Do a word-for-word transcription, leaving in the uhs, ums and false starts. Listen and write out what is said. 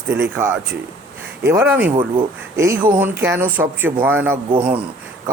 লেখা আছে। এবার আমি বলবো এই গ্রহণ কেন সবচেয়ে ভয়ানক গ্রহণ।